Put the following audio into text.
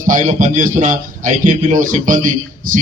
స్థాయిలో పనిచేస్తున్న ఐకేపీలో సిబ్బంది.